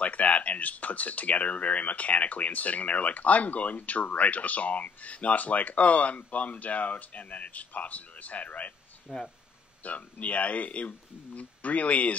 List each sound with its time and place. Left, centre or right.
0.0 s speech: left
9.1 s speech: centre
9.8 s speech: left